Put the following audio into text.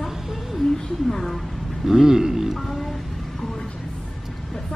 You should know.